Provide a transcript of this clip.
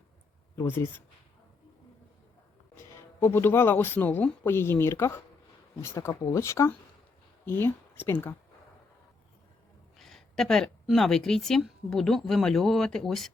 розріз. Побудувала основу по її мірках. Ось така полочка і спинка. Тепер на викрійці буду вимальовувати ось.